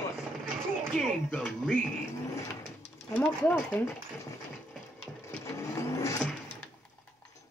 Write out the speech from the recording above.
Gained the lead. One more kill, I think.